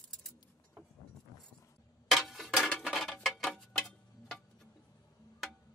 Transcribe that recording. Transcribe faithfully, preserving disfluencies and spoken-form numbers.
(no speech)